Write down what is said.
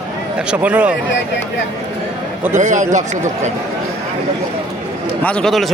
115। কত? মাছ কত?